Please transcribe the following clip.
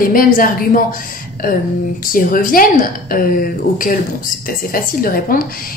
Les mêmes arguments qui reviennent, auxquels bon, c'est assez facile de répondre.